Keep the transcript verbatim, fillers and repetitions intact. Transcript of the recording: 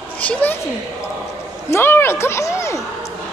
She left me. Nora, come on.